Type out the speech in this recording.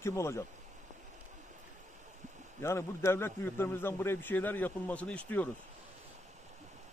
Kim olacak? Yani bu devlet büyüklerimizden buraya bir şeyler yapılmasını istiyoruz.